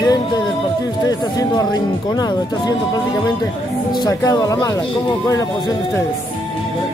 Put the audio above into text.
Presidente del partido, usted está siendo arrinconado, está siendo prácticamente sacado a la mala. ¿Cuál es la posición de ustedes?